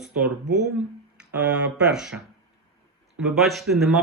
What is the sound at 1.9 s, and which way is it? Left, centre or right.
Speech, centre.